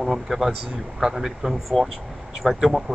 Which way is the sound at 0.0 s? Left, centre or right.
Centre.